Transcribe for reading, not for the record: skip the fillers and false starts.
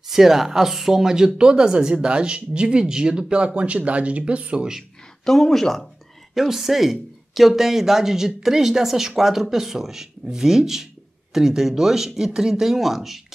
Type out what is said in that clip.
Será a soma de todas as idades dividido pela quantidade de pessoas. Então vamos lá. Eu sei que eu tenho a idade de 3 dessas 4 pessoas, 20, 32 e 31 anos.